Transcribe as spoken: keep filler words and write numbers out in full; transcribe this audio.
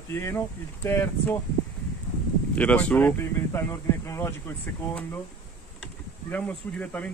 Pieno, il terzo, poi Tira su. Sarebbe in verità in ordine cronologico il secondo. Tiriamo su direttamente.